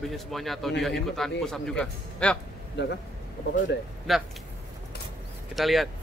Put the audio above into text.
Habisin semuanya atau dia ikutan push up juga. Ayo. Udah kah? Apa-apa udah ya? Udah. Kita lihat.